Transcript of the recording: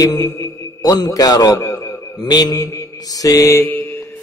उनका रब, मिन से।